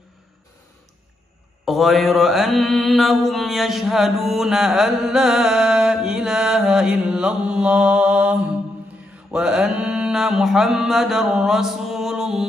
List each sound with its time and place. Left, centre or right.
1.6 s mantra: centre